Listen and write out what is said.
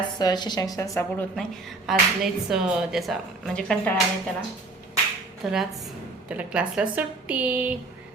शशांक सहसा बुडवत नाही. आज लईच त्याचा म्हणजे कंटाळा आला त्याला, तर आज त्याला क्लासला सुट्टी.